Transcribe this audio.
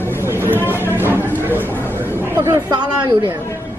哦，这个沙拉有点。